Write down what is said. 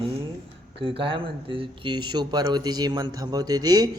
काय म्हणते ती शिवपार्वतीची इमान थांबवते ती.